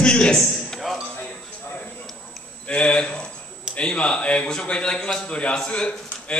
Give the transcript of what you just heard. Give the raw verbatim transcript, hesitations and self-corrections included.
You です。えー、今、えー、ご紹介いただきました通り、明日、え